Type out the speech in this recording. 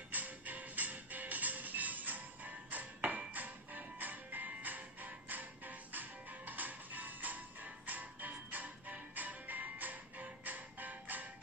(no speech)